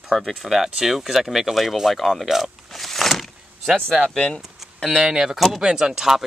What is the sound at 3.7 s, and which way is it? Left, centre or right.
Speech, right.